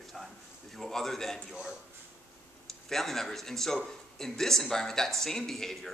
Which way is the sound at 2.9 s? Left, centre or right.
Centre.